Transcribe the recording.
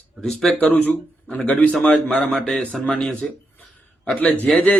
Respect કરું છું અને ગઢવી સમાજ મારા માટે સન્માનીય છે. એટલે જે જે